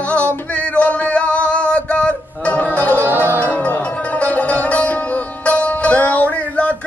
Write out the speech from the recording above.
نام دی رولیا کر۔ تے آؤنی لکھ۔